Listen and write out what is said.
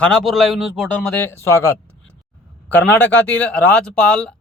Khanapur live news पोर्टलमध्ये स्वागत. कर्नाटकातील राजपाल.